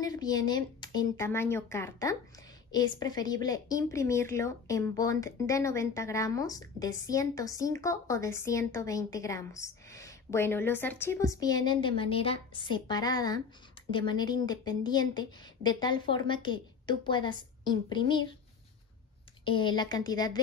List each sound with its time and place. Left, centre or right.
0.0 s a woman's voice: centre
19.4 s a woman's voice: centre